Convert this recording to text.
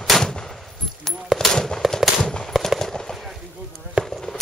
You know what? I think I can go directly.